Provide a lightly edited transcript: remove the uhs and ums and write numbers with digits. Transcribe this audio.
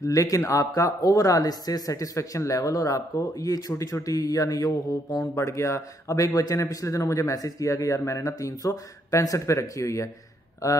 लेकिन आपका ओवरऑल इससे सेटिस्फेक्शन लेवल और आपको ये छोटी छोटी यानी यो हो पाउंड बढ़ गया। अब एक बच्चे ने पिछले दिनों मुझे मैसेज किया कि यार मैंने ना 365 पे रखी हुई है।